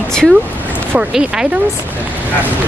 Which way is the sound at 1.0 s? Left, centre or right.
Centre.